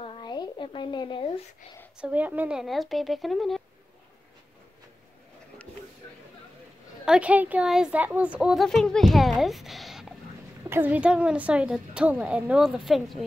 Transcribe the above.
At my nana's. So we're at my nana's. Be back in a minute. Okay guys, that was all the things we have. Because we don't want to show you the toilet and all the things we